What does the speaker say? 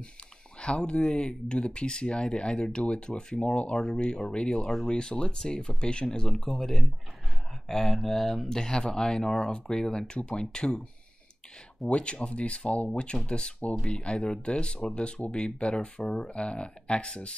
How do they do the PCI? They either do it through a femoral artery or radial artery. So let's say if a patient is on Coumadin and they have an INR of greater than 2.2, which of these follow, which of this will be either this or this will be better for access.